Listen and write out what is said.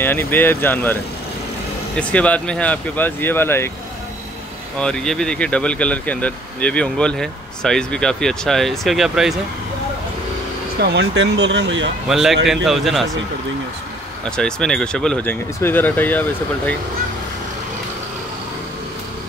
यानी बेऐब जानवर है। इसके बाद में है आपके पास ये वाला एक, और ये भी देखिए डबल कलर के अंदर, ये भी ओंगोल है, साइज़ भी काफ़ी अच्छा है। इसका क्या प्राइस है? इसका 110 बोल रहे हैं भैया। 1,10,000 आसिम कर देंगे इसमें। अच्छा, इसमें नेगोशिएबल हो जाएंगे। इसको इधर हटाइए आप, ऐसे पलटाइए।